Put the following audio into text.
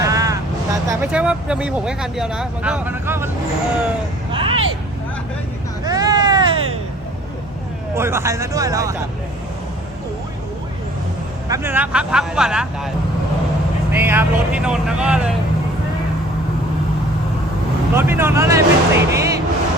แต่ไม่ใช่ว่าจะมีผมแค่คันเดียวนะ มันก็ มันก็ เออ เฮ้ยโวยวายซะด้วยแล้วอะ จัดเลย แป๊บนึงนะพักก่อนนะ ได้ นี่ครับรถพี่นนท์แล้วก็เลย รถพี่นนท์ก็เลยเป็นสีนี้